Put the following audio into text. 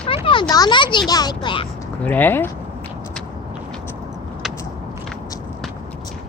한참 나눠지게 할 거야. 그래?